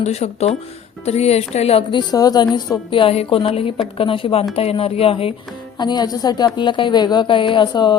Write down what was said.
शकतो. तर ही हेअरस्टाईल अगदी सहज आणि सोपी आहे, कोणालाही पटकन अशी बांधता येणारी आहे आणि याच्यासाठी आपल्याला काही वेगळं काही असं.